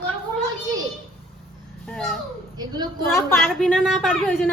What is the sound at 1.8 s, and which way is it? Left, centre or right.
A woman's voice, centre.